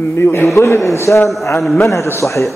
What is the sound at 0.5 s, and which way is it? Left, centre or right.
A man's voice, left.